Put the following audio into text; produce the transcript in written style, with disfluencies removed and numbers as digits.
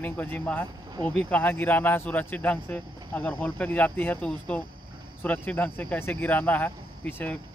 को जिम्मा है, वो भी कहाँ गिराना है सुरक्षित ढंग से, अगर होलपेक जाती है तो उसको सुरक्षित ढंग से कैसे गिराना है, पीछे।